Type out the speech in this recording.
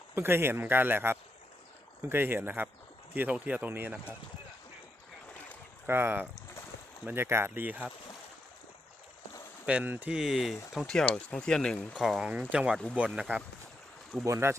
เพิ่งเคยเห็นเหมือนกันแหละครับ เพิ่งเคยเห็นนะครับ ที่ท่องเที่ยวตรงนี้นะครับ ก็บรรยากาศดีครับ เป็นที่ท่องเที่ยวหนึ่งของจังหวัดอุบลนะครับ อุบลราช